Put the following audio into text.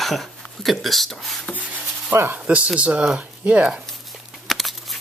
Look at this stuff. Wow, this is, yeah.